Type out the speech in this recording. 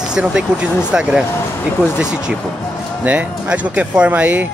Se você não tem curtido no Instagram e coisas desse tipo, né? Mas de qualquer forma aí.